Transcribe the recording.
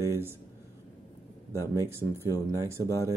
is that makes them feel nice about it.